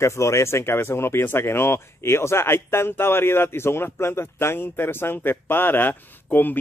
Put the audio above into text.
Que florecen, que a veces uno piensa que no. Y, o sea, hay tanta variedad y son unas plantas tan interesantes para combinar.